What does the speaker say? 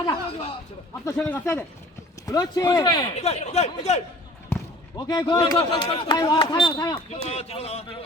앞서 제가 갔어야 돼. 그렇지. 해결, 해결, 해결. 오케이, good, good. 타임 와, 타임, 타임. 뒤로 나와, 뒤로 나와.